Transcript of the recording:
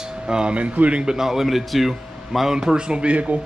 Including but not limited to my own personal vehicle.